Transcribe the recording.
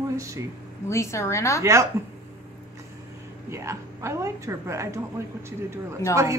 Who is she? Lisa Rinna? Yep. Yeah, I liked her, but I don't like what she did to her lips. No. But you